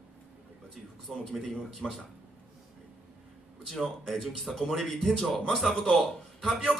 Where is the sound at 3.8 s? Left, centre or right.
Centre.